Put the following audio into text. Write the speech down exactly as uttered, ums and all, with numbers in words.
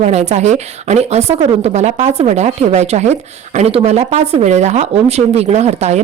आणायचा आहे आणि असं करून तुम्हाला पाच वड्या ठेवायच्या आहेत आणि तुम्हाला पाच वेळेला हा ओम श्रीम विघ्न हर्ताय.